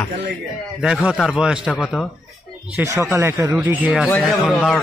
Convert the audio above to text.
দেখো তার বয়সটা কত। সে সকালে একটা রুটি খেয়ে আছে, এখন 12টা।